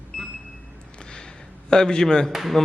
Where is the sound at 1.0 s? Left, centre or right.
Centre.